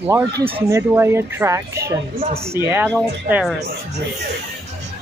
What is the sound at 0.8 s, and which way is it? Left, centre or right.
Speech, centre.